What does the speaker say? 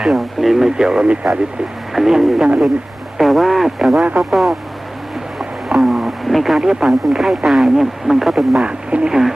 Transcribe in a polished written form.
เกี่ยว นี่ไม่เกี่ยวกับมิจฉาทิฏฐิอันนี้ อย่างเห็นแต่ว่าเขาก็ ในการที่จะปล่อยคนไข้ตายเนี่ย มันก็เป็นบาปใช่ไหมคะ?